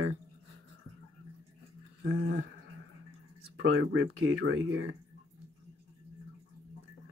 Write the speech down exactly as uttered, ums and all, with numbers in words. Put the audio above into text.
Uh, it's probably a rib cage right here.